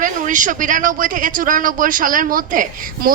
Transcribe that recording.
1992 থেকে 94 সালের মধ্যে।